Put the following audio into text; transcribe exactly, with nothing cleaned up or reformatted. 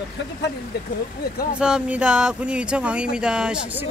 표지판이 있는데 그 위에 그 감사합니다. 군위 위천강입니다. 실시간.